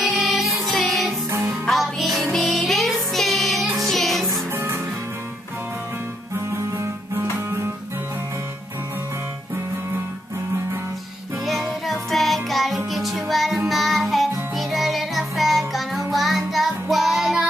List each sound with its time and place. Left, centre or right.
0.0 s music: centre
1.3 s music: right
1.7 s music: centre
4.3 s music: right
6.3 s music: right
11.8 s music: centre
13.7 s child singing: centre
14.5 s music: centre